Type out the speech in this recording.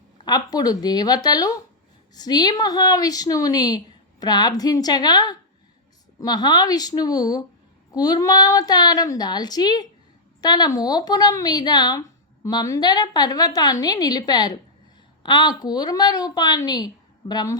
అప్పుడు దేవతలు శ్రీ మహావిష్ణువుని ప్రార్థించగా మహావిష్ణువు కూర్మావతారం దాల్చి తన మోపురం మీద మందర పర్వతాన్ని నిలిపారు. ఆ కూర్మ రూపాన్ని బ్రహ్మ.